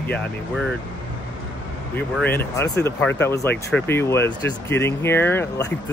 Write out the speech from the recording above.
Yeah, I mean, we're in it. Honestly, the part that was like trippy was just getting here. Like the